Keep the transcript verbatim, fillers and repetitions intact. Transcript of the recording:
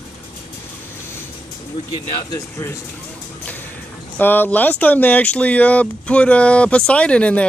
We're getting out this prison. Uh, last time they actually uh, put uh, Poseidon in there.